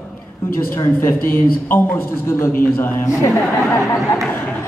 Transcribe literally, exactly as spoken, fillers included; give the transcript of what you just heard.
Who just turned fifty and is almost as good looking as I am.